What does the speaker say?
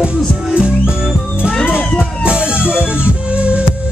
To sleep. And my flatbed strings.